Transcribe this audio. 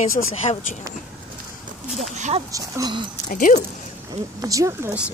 You're supposed to have a channel. You don't have a channel. I do. But you don't post.